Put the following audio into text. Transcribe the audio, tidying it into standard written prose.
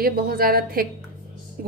ये बहुत ज़्यादा थिक।